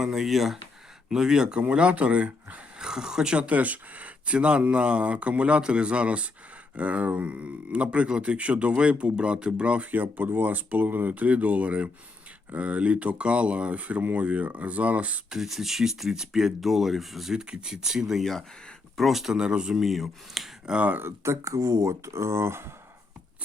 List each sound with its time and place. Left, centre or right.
0.0 s speech: centre; by 15.2 s right
15.3 s speech: centre
19.8 s speech: centre
20.7 s speech: right
21.2 s speech: right